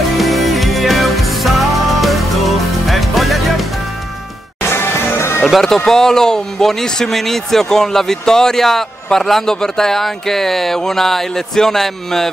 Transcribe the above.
È un salto, è voglia di andare. Alberto Polo, un buonissimo inizio con la vittoria, parlando per te anche una elezione.